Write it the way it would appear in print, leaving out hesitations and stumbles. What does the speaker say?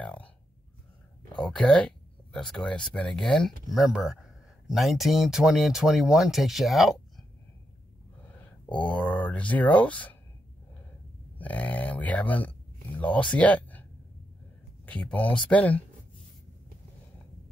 Okay, let's go ahead and spin again. Remember, 19, 20, and 21 takes you out, or the zeros. And we haven't lost yet. Keep on spinning.